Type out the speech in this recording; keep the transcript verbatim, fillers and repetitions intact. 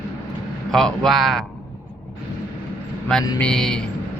เพราะว่ามันมี